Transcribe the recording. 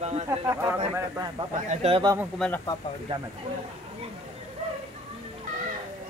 Vamos a comer entonces papas. Entonces vamos a comer las papas. Ya me.